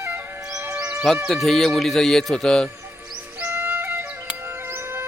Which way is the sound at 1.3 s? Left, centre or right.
Centre.